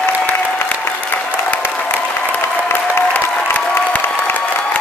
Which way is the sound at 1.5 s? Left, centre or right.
Left.